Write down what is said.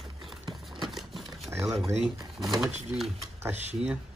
Aí ela vem um monte de caixinha.